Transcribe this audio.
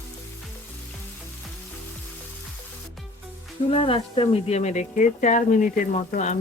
চুলার আঁচটা মিডিয়ামে রেখে 4 মিনিটের মতো আমি